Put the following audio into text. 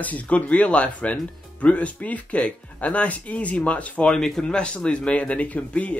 His good real life friend, Brutus Beefcake. A nice easy match for him. He can wrestle his mate and then he can beat